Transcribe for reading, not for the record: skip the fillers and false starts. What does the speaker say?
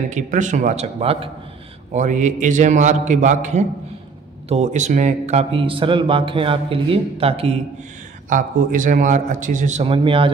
कि प्रश्नवाचक वाक्य। और ये is M R के वाक्य हैं, तो इसमें काफ़ी सरल वाक्य हैं आपके लिए, ताकि आपको is M R अच्छे से समझ में आ।